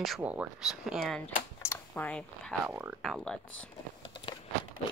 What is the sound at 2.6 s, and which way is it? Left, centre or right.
Speech, centre.